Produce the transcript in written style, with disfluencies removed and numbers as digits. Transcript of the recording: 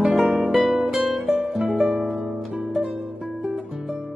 (no speech)